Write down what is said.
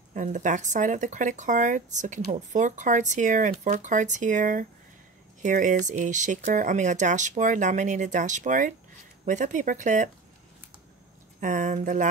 And the back side of the credit card, so it can hold 4 cards here and 4 cards here. Here is a shaker, I mean a dashboard, laminated dashboard with a paper clip. And the